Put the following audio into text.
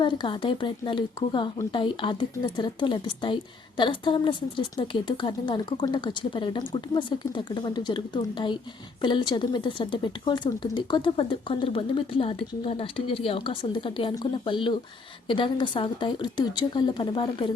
వారికి ఆదాయ ప్రయత్నాలు ఎక్కువగా ఉంటాయి. ఆర్థికంగా స్థిరత్వం లభిస్తాయి. ధనస్థానంలో సంచరిస్తున్న కేతు కారణంగా అనుకోకుండా ఖర్చులు పెరగడం, కుటుంబ సౌఖ్యం తగ్గడం వంటివి జరుగుతూ ఉంటాయి. పిల్లల చదువు మీద శ్రద్ధ పెట్టుకోవాల్సి ఉంటుంది. కొందరు బంధుమిత్రులు ఆర్థికంగా నష్టం జరిగే అవకాశం ఉంది కాబట్టి అనుకున్న పనులు నిదానంగా సాగుతాయి. వృత్తి ఉద్యోగాల్లో పనిభారం పెరుగుతుంది.